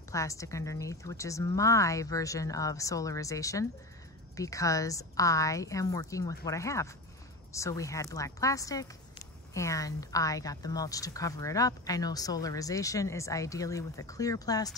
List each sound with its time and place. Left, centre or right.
0.1 s a woman's voice: centre